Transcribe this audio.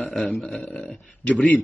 جبريل.